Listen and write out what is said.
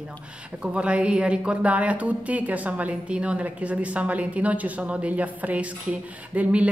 Ecco, vorrei ricordare a tutti che a San Valentino, nella chiesa di San Valentino, ci sono degli affreschi del